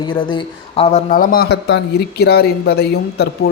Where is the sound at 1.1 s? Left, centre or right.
Left.